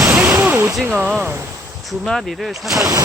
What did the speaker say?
생물 오징어 두 마리를 사가지고.